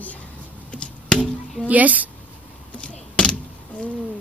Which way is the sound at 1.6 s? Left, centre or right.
Right.